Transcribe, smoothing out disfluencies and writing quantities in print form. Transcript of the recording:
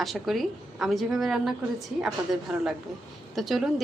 আশা করি আমি যেভাবে রান্না করেছি আপনাদের ভালো লাগবে। তো চলুন।